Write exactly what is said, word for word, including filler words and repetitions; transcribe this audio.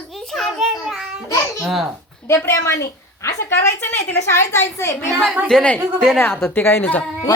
हा. दे प्रेमाने. असं करायचं नाही, तिला शाळेत जायचंय, पेपर. ते नाही, ते नाही, आता ते काही नाही.